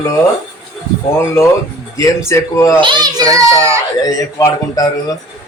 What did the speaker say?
ఫోన్లో గేమ్స్ ఎక్కువ, రైమ్స్ ఎక్కువ ఆడుకుంటారు.